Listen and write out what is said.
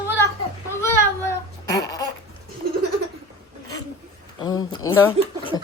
എന്താ?